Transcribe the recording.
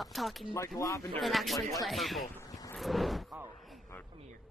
Talking Like lavender, and actually play. Purple. Oh, come here.